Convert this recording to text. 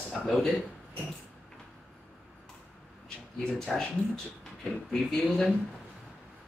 Uploaded. Check these attachments. You can preview them.